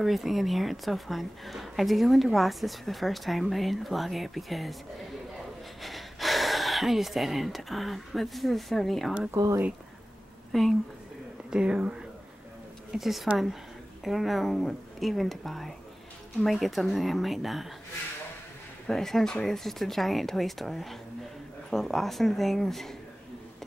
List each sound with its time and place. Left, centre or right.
0.0 s speech: centre
5.8 s speech: centre
9.3 s speech: right
10.5 s speech: centre
11.5 s speech: right
12.9 s speech: centre
18.9 s speech: centre